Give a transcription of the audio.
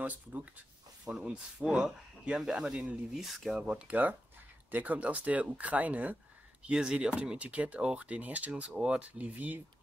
Neues Produkt von uns vor. Hier haben wir einmal den Lviivska Wodka. Der kommt aus der Ukraine. Hier seht ihr auf dem Etikett auch den Herstellungsort Lviv.